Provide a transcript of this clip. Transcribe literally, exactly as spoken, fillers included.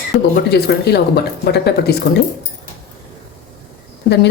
బొబ్బట్టు చేసుకోవడానికి ఇలా ఒక butter butter paper తీసుకోండి. దాని మీద.